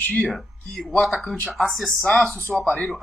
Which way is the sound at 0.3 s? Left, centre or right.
Centre.